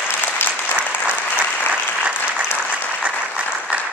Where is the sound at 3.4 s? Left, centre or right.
Right.